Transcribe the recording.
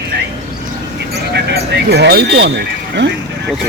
হয় তো অনেক, হ্যাঁ, প্রচুর।